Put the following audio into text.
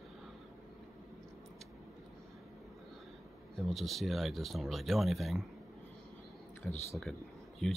It will just see that I just don't really do anything. I just look at YouTube.